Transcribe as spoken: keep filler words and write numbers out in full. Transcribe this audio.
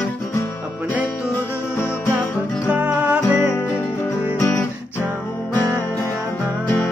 अपने तू दिल का बता दे, चाहूं मैं या ना।